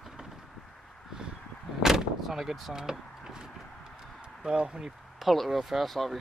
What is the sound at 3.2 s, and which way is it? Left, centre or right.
Wood, right.